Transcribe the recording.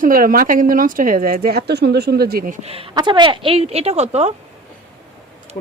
সুন্দর, মাথা কিন্তু নষ্ট হয়ে যায় যে এত সুন্দর সুন্দর জিনিস। আচ্ছা ভাইয়া, এটা কত?